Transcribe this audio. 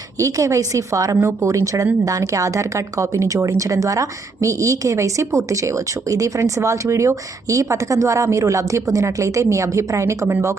EKYC ఫారంను పూరించడం, దానికి Aadhaar card కాపీని జోడించడం ద్వారా మీ ఈకేవైసీ పూర్తి చేయవచ్చు. ఇది ఫ్రెండ్స్ ఇవాల్టి వీడియో. ఈ పథకం ద్వారా మీరు లబ్ధి పొందినట్లయితే మీ అభిప్రాయాన్ని కామెంట్ బాక్స్.